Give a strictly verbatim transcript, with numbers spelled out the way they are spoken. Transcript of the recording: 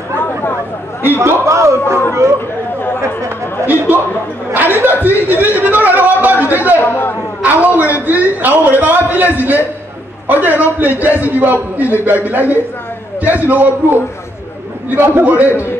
Igbó igbó ànígbà tí ibi ibi tó rọ̀ lọ́wọ́ bá mi dé bẹ́ẹ̀, àwọn wèrè tí àwọn wèrè táwa fílẹ̀ sílé ọjọ́ ìran play Chelsea Liverpool, kí lè gbàgbé láyé. Chelsea ló wọ blue o, Liverpool wọ red.